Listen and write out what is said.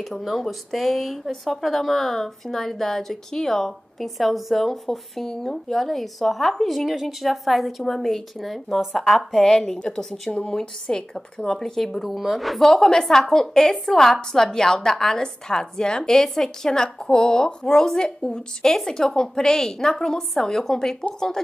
Que eu não gostei, mas só pra dar uma finalidade aqui, ó. Pincelzão fofinho. E olha isso, ó, rapidinho a gente já faz aqui uma make, né? Nossa, a pele eu tô sentindo muito seca, porque eu não apliquei bruma. Vou começar com esse lápis labial da Anastasia. Esse aqui é na cor Rosewood. Esse aqui eu comprei na promoção e eu comprei por conta